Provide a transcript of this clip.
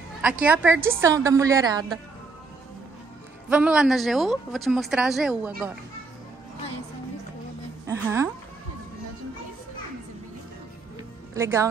Aqui é a perdição da mulherada. Vamos lá na GU? Vou te mostrar a GU agora. Ah, esse é o Uniqlo, né? Aham. Legal.